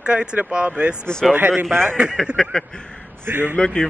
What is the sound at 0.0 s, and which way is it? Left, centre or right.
Speech, centre.